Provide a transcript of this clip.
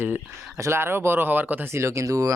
আসলে আরও বড় হওয়ার কথা ছিল, কিন্তু।